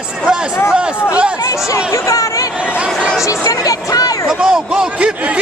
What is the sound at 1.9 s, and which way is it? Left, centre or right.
Chatter, left.